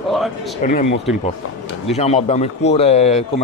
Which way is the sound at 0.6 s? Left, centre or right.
Centre.